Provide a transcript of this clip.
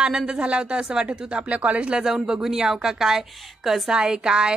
आनंद झाला होता. असं वाटत होतं आपल्या कॉलेजला जाऊन बघून याव का काय, कसं आहे काय.